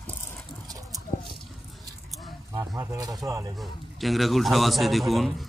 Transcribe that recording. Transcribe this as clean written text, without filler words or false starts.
ট্যাংরা গুলশাও আছে দেখুন।